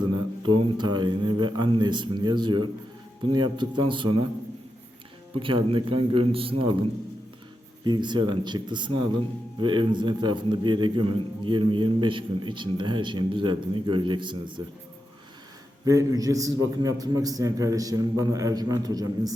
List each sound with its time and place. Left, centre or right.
0.5 s a man's voice: centre
5.3 s speech: centre
7.9 s a man's voice: centre
15.8 s a man's voice: centre